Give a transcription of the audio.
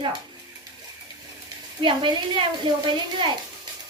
หรอก เหวี่ยงไปเรื่อยๆเร็วไปเรื่อยๆ